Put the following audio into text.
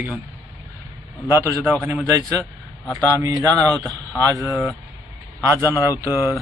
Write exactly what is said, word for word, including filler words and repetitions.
घेऊन लातूरच्या दवाखान्यामध्ये जायचं. आता आम्ही जाणार आहोत आज आज जाणार आहोत.